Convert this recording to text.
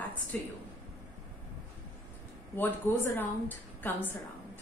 Back to you. What goes around comes around.